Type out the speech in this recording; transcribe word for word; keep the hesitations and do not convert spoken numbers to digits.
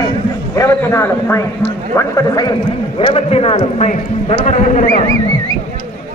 இருபத்தி நாலு பாயிண்ட் ஒன்பது செகண்ட் இருபத்தி நாலு பாயிண்ட்.